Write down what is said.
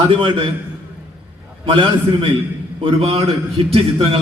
ആദ്യമായിട്ട് മലയാള സിനിമയിൽ ഒരുപാട് ഹിറ്റ് ചിത്രങ്ങൾ.